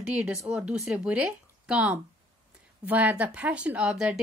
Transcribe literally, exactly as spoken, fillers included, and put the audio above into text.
Deeds, और दूसरे बुरे काम, were the fashion of the।